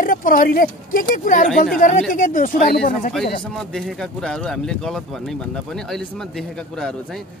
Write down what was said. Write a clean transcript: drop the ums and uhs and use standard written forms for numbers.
र प्रहरीले के के कुराहरू गल्ती गरेर के के सुधार्नु पर्ने छ? अहिलेसम्म देखेका कुराहरू हामीले गलत भन्ने भन्दा पनि अहिलेसम्म देखेका कुराहरू चाहिँ।